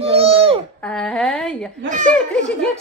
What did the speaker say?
هيا أختي كليتي ديالك.